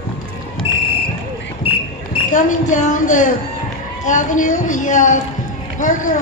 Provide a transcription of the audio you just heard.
Coming down the Avenue, we have Parker.